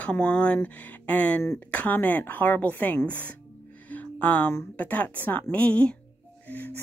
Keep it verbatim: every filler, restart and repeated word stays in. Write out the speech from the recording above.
Come on and comment horrible things. Um, but that's not me.